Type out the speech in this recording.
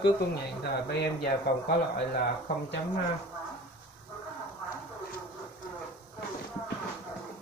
Cuối cùng vậy rồi bây em giờ còn có loại là 0.